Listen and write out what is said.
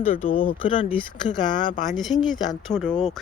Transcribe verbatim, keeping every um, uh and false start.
들도 그런 리스크가 많이 생기지 않도록.